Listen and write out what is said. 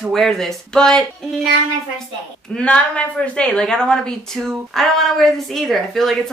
To wear this, but not on my first day. Not on my first day. Like, I don't want to be too, I don't want to wear this either. I feel like it's